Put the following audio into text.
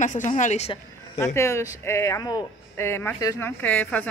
Sou jornalista. Matheus, amor, Matheus não quer fazer.